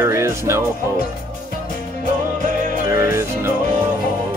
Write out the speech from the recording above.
There is no hope. There is no